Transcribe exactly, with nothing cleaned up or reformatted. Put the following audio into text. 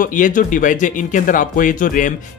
तो ये जो डिवाइस है इनके अंदर आपको ये जो रैम।